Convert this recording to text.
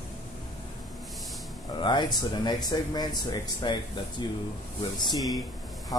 Alright, so the next segment, so expect that you will see how